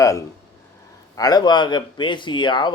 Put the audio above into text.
அளவாகப் பேசி.